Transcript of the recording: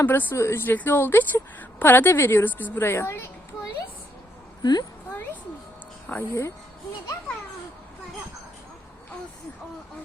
Burası ücretli olduğu için para da veriyoruz biz buraya. Polis? Hı? Polis mi? Hayır. Neden para olsun?